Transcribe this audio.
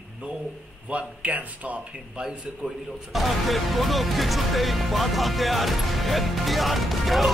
No one can stop him. भाई उसे कोई नहीं रोक सकता। তাকে কোনো কিছুতেই বাধা দেওয়ার এখতিয়ার।